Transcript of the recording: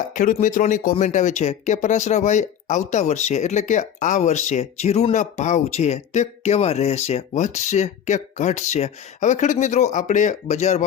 ખેડૂત મિત્રોની કોમેન્ટ આવે છે કે પરાશરાભાઈ, આવતા વર્ષે એટલે કે આ વર્ષે જીરુના ભાવ છે તે કેવા રહેશે, વધશે કે ઘટશે? હવે ખેડૂત મિત્રો, આપણે બજાર